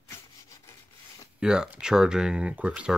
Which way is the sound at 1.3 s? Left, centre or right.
Centre.